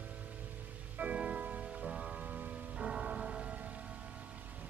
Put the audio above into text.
(no speech)